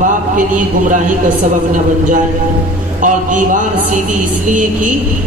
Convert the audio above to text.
बाप के लिए गुमराही का सबब न बन जाए। और दीवार सीधी इसलिए की।